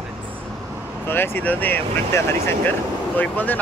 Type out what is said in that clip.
So guys, இது வந்து என் friend Harishankar. So இப்போ வந்து